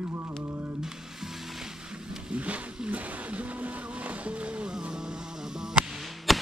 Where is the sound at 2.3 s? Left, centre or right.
Right.